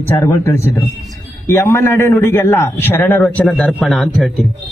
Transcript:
ವಿಚಾರಗಳು ತಿಳಿಸಿದ್ರು. ಎಮ್ಮ ನಡೆ ನುಡಿಗೆಲ್ಲ ಶರಣರ ವಚನ ದರ್ಪಣ ಅಂತ ಹೇಳ್ತೀವಿ.